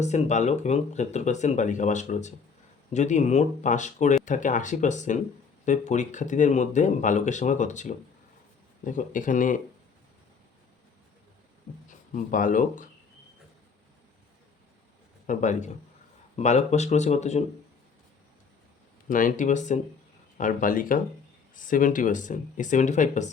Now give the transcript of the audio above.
বালক এবং 75% বালিকা পাশ করেছে। যদি মোট পাশ করে থাকে 80%, তবে পরীক্ষার্থীদের মধ্যে বালকের সংখ্যা কত ছিল? দেখো, এখানে বালক আর বালিকা, বালক পাশ করেছে কতজন? 90%, আর বালিকা 70%, এই 75%।